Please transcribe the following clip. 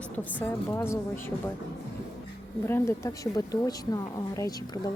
Просто все базове, щоб бренди так, щоб точно речі продавати.